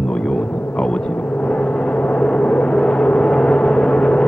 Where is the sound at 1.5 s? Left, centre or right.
Left.